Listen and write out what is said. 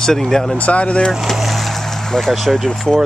Sitting down inside of there, like I showed you before.